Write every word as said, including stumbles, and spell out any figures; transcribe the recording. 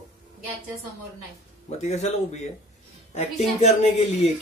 गॅसच्या समोर नाही. मग ती कशाला उभी आहे? ऍक्टिंग करने के लिए.